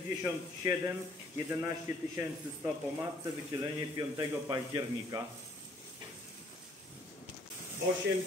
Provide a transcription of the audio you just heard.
67, 11 100 po matce, wycielenie 5 października. 8.